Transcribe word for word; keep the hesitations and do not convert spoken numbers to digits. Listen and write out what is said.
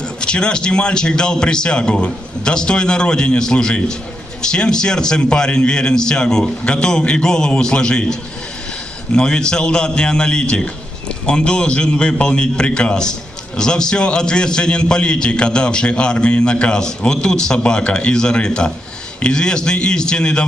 Вчерашний мальчик дал присягу достойно родине служить. Всем сердцем парень верен стягу, готов и голову сложить. Но ведь солдат не аналитик, он должен выполнить приказ. За все ответственен политик, отдавший армии наказ. Вот тут собака и зарыта. Известны истины.